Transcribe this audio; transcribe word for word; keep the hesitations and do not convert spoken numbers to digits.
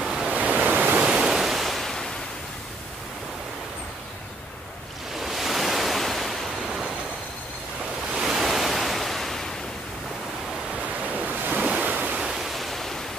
(no speech)